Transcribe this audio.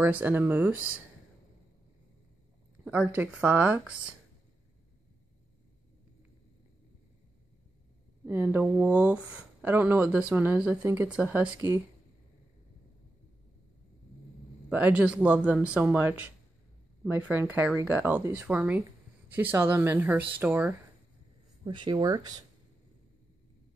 And a moose. Arctic fox. And a wolf. I don't know what this one is. I think it's a husky. But I just love them so much. My friend Kyrie got all these for me. She saw them in her store where she works.